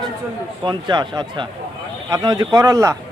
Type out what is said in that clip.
50। আচ্ছা, আপনার ওই যে করল্লা?